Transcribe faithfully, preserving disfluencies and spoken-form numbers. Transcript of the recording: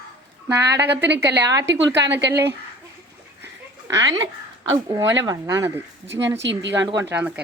നാടകത്തിന് നിക്കല്ലേ, ആട്ടി കുലുക്കാൻ നിക്കല്ലേ. ആൻ അത് ഓലെ വെള്ളാണത്. ഇജിങ്ങനെ ചിന്തിക്കാണ്ട് കൊണ്ടുവരാൻ നിക്കല്ലേ.